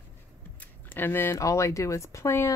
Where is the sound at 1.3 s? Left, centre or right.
Left.